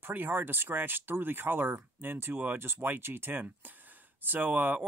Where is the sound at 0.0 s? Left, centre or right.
Right.